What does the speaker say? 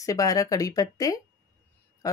से 12 कड़ी पत्ते। और।